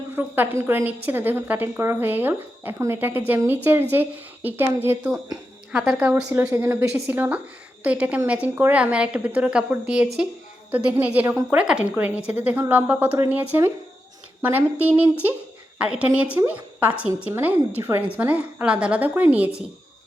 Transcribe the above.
Cutting করে নিচ্ছি। তো দেখুন কাটিং করা হয়ে গেল। এখন এটাকে যে নিচের যে এটা আমি যেহেতু হাতার কাপড় ছিল সেজন্য বেশি ছিল না, তো এটাকে ম্যাচিং করে আমি আর একটা ভিতরে কাপড় দিয়েছি। তো দেখুন এই যে এরকম করে কাটিং করে নিয়েছি। তো দেখুন লম্বা কতটা নিয়েছি আমি, মানে আমি 3 ইঞ্চি, আর এটা নিয়েছি আমি 5 ইঞ্চি, মানে ডিফারেন্স, মানে আলাদা আলাদা করে নিয়েছি।